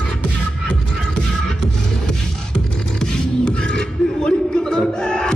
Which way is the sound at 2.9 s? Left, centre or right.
Left.